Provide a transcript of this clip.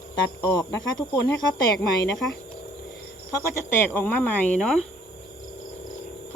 ตัดออกนะคะ ทุกคนให้เขาแตกใหม่นะคะ เขาก็จะแตกออกมาใหม่เนาะ